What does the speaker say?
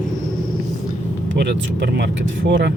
Поряд супермаркет Фора.